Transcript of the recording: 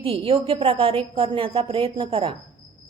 योग्य प्रकारे करण्याचा प्रयत्न करा.